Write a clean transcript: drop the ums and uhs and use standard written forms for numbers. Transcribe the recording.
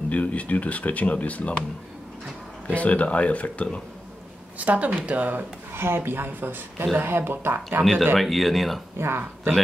Is due to scratching of this lump. That's why the eye affected. Started with the hair behind first, then the hair botak. Then only the right ear ni lah. Yeah. The left.